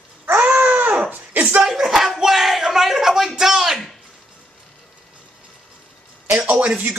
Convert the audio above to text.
It's not even halfway! I'm not even halfway done! And oh, and if you